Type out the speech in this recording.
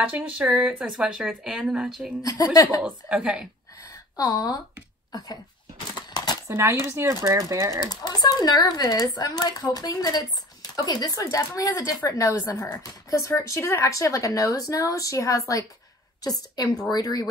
Matching shirts or sweatshirts and the matching wishables. Okay. Aw. Okay. So now you just need a Brer Bear. I'm so nervous. I'm like hoping that it's... Okay, this one definitely has a different nose than her. Because she doesn't actually have like a nose nose. She has like just embroidery.